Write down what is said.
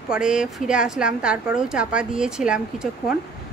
পরে ফিরে আসলাম, তারপরেও চাপা দিয়েছিলাম কিছুক্ষণ।